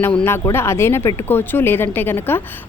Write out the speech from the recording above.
ఉన్నా కూడా అదైనా పెట్టుకోవచ్చు, లేదంటే కనుక.